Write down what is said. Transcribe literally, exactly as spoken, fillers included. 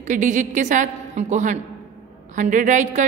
के डिजिट के साथ हमको हंड्रेड राइट कर।